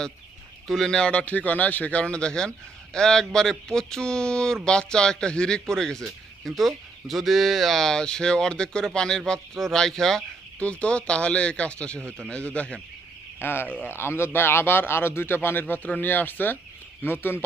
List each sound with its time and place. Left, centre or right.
0.7 s speech: centre
10.6 s speech: centre
13.4 s a man's voice: left